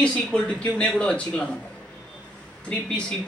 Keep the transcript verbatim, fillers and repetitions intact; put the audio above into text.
Is equal to கியூனே கூட வச்சுக்கலாம் நம்ம. Three P.